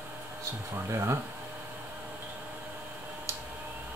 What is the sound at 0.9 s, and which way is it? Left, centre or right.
Speech, right.